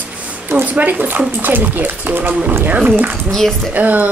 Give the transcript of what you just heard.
Mi se pare că o scumpicel KFC în România. Este.